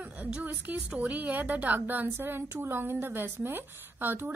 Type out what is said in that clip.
जो इसकी स्टोरी है The Dark Dancer and Too Long in the West में थोड़ा।